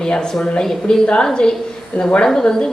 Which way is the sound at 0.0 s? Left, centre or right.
Centre.